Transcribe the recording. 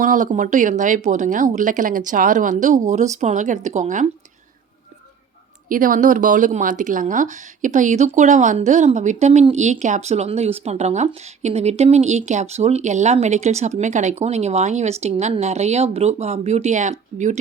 அளவுக்கு மட்டும் இருந்தாவே போதுங்க. உருளைக்கிழங்கு சாறு வந்து 1 ஸ்பூன் அளவுக்கு எடுத்துக்கோங்க. இதை வந்து ஒரு பவுலுக்கு மாற்றிக்கலாங்க. இப்போ இது கூட வந்து நம்ம vitamin E capsule வந்து யூஸ் பண்ணுறோங்க. இந்த vitamin E capsule எல்லா மெடிக்கல் ஷாப்லையுமே கிடைக்கும். நீங்கள் வாங்கி வச்சிட்டிங்கன்னா நிறைய பியூட்டி.